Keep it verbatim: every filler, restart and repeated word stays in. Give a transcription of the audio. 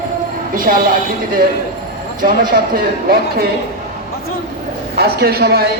বিশাল আকৃতিতে জনস্বার্থের লক্ষ্যে আজকে সবাই।